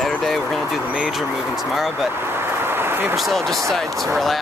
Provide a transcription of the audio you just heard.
Saturday, we're gonna do the major moving tomorrow, but me and Priscilla just decided to relax.